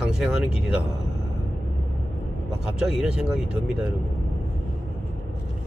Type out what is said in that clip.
상생하는 길이다. 막 갑자기 이런 생각이 듭니다, 여러분.